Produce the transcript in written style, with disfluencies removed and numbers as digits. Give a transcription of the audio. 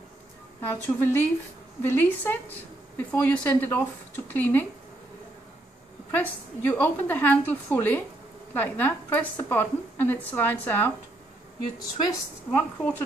Now to release it before you send it off to cleaning, you open the handle fully like that, press the button and it slides out. You twist 1/4.